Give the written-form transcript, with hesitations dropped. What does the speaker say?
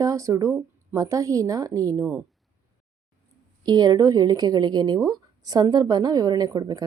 ಸುಡು ಮತಹೀನ ನೀನು. ಈ ಎರಡು ಹೇಳಿಕೆಗಳಿಗೆ ನೀವು ಸಂದರ್ಭನ ವಿವರಣೆ ಕೊಡಬೇಕಾಗುತ್ತೆ.